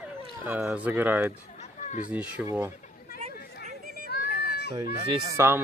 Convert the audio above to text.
Загорает без ничего. И здесь сам.